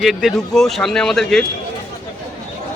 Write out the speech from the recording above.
Gate দিয়ে ঢুকবো, সামনে আমাদের গেট।